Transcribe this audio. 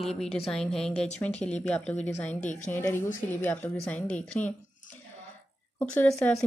लिए भी डिज़ाइन है, एंगेजमेंट के लिए भी आप लोग ये डिज़ाइन देख रहे हैं, डेली यूज़ के लिए भी आप लोग डिज़ाइन देख रहे हैं। खूबसूरत सा।